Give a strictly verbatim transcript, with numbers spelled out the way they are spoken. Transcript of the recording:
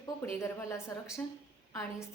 पोकळी गर्भाला संरक्षण आणि.